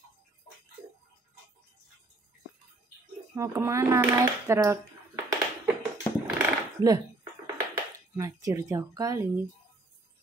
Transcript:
Mau kemana naik truk? Lah, ngacir jauh kali.